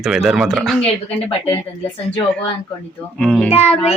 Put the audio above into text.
Weather ಮಾತ್ರ. ನಿಮ್ಗೆ ಹೇಳ್ಬೇಕಂದ್ರೆ ಬಟ್ಟೆ ಅಂತಂದಿಲ್ಲ, ಸಂಜೆ ಹೋಗುವ ಅನ್ಕೊಂಡಿದ್ದು.